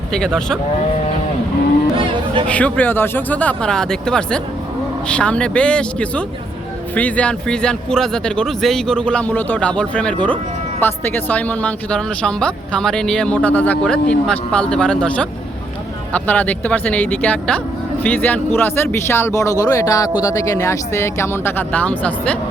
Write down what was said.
থেকে দর্শক, সুপ্রিয় দর্শক শ্রোতা, আপনারা দেখতে পাচ্ছেন সামনে বেশ কিছু ফ্রিজিয়ান কুরা জাতের গরু, যেই গরুগুলা মূলত ডাবল ফ্রেমের গরু, 5 থেকে 6 মণ মাংস ধরানো সম্ভব। খামারে নিয়ে মোটা তাজা করে 3 মাস পালতে পারেন। দর্শক, আপনারা দেখতে পাচ্ছেন এই দিকে একটা ফ্রিজিয়ান কুরাসের বিশাল বড় গরু। এটা কোথা থেকে নিয়ে আসছে, কেমন টাকা দাম চাচ্ছে,